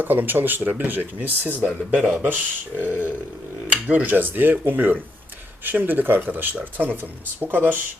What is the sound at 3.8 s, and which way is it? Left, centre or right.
Speech, right.